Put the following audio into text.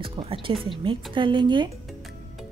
इसको अच्छे से मिक्स कर लेंगे।